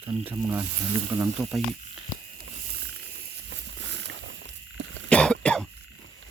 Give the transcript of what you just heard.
การทำงานลุงกำลังต่อไปอีก.